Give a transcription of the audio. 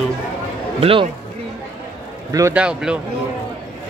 Blue. Blue daw, blue.